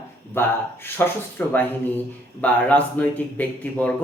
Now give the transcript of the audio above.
বা সশস্ত্র বাহিনী বা রাজনৈতিক ব্যক্তিবর্গ।